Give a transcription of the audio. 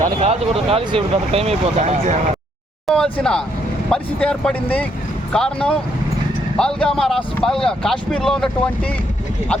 దాన్ని కాల్చకూడదు, కాల్చి ఇప్పుడు పెద్ద టైం అయిపోతుంది. కావాల్సిన పరిస్థితి ఏర్పడింది. కారణం పహల్గామా కాశ్మీర్లో ఉన్నటువంటి.